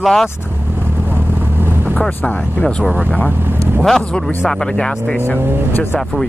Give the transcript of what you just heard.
Lost? Of course not. He knows where we're going. Why else would we stop at a gas station just after we